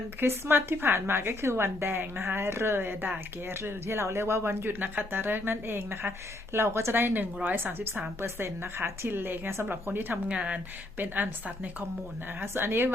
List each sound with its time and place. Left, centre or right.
0.2 s a woman's voice: right
10.2 s speech: centre
10.9 s a woman's voice: right